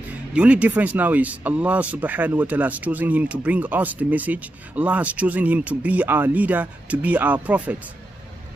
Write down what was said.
The only difference now is Allah subhanahu wa ta'ala has chosen him to bring us the message. Allah has chosen him to be our leader, to be our prophet.